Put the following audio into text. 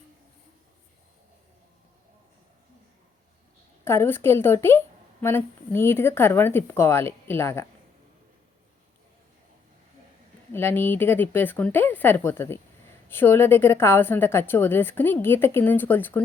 కరువు స్కేల్ తోటి మనం నీట్గా కర్వని తిప్పుకోవాలి. ఇలాగా ఇలా నీట్గా తిప్పేసుకుంటే సరిపోతుంది. షోల్డర్ దగ్గర కావాల్సినంత ఖర్చు వదిలేసుకుని గీత కింద నుంచి కొలుచుకుంటే.